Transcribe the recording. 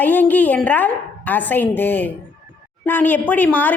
தயங்கி என்றால் அசைந்து. நான் எப்படி மாறு.